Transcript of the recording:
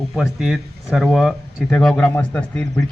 उपस्थित सर्व चितेगाव ग्रामस्थ असतील, बीड.